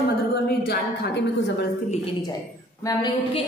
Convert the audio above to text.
मधुर को मेरी जान खा के मेरे को जबरदस्ती लेके नहीं जाए। मैम ने उठ के।